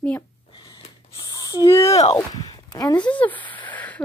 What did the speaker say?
Yep. So, and this is a